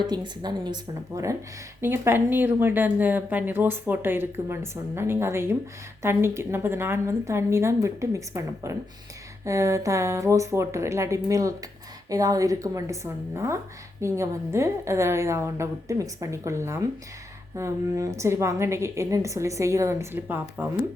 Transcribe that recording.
Things தான் நான் use பண்ண போகிறேன். நீங்கள் பன்னீர் உங்கள்கிட்ட அந்த பன்னீர் ரோஸ் ஃபோட்டோ இருக்குமென்னு சொன்னால் நீங்கள் அதையும் தண்ணிக்கு நம்ம நான் வந்து தண்ணி தான் விட்டு மிக்ஸ் பண்ண போகிறேன். ரோஸ் வாட்டர் இல்லாட்டி மில்க் ஏதாவது இருக்குமென்று சொன்னால் நீங்கள் வந்து அதை ஏதாவது ஒன்றை விட்டு மிக்ஸ் பண்ணிக்கொள்ளலாம். சரி வாங்க, இன்றைக்கி என்னென்னு சொல்லி செய்கிறதுன்னு சொல்லி பார்ப்போம்.